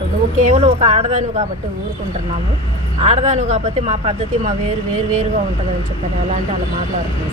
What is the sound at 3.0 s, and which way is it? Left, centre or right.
Speech, right.